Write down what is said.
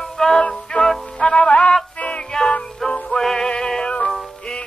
Shoot, and her heart began to quail. He